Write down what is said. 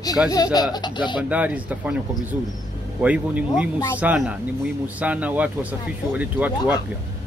Kazi za bandari zitafanywa kwa vizuri. Kwa hivyo ni muhimu sana watu wasafishwe, walete watu wapya.